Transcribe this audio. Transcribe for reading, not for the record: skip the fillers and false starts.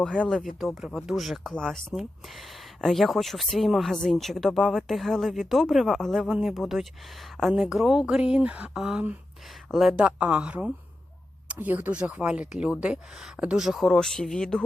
Гелеві добрива дуже класні. Я хочу в свій магазинчик додати гелеві добрива, але вони будуть не Grow Green, а Leda Agro. Їх дуже хвалять люди, дуже хороші відгуки.